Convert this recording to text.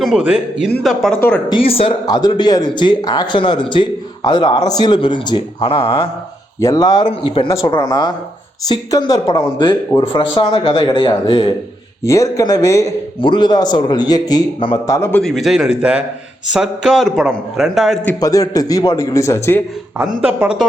இருக்கும்போது இந்த படத்தோட டீசர் அதிரடியாக இருந்துச்சு, ஆக்ஷனாக இருந்துச்சு, அதில் அரசியலும் இருந்துச்சு. ஆனால் எல்லாரும் இப்போ என்ன சொல்கிறாங்கன்னா, சிக்கந்தர் படம் வந்து ஒரு ஃப்ரெஷ்ஷான கதை கிடையாது. ஏற்கனவே முருகதாஸ் அவர்கள் இயக்கி நம்ம தளபதி விஜய் நடித்த சர்க்கார் படம் 2018 தீபாவளிக்கு ரிலீஸ் ஆச்சு. அந்த படத்தோட